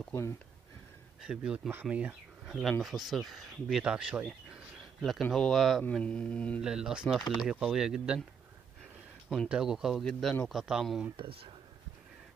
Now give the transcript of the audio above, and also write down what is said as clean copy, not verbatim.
يكون في بيوت محمية، لأنه في الصيف بيتعب شوية، لكن هو من الأصناف اللي هي قوية جدا وإنتاجه قوي جدا وكطعمه ممتاز.